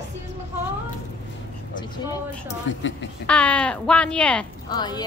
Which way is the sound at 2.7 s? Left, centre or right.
Left.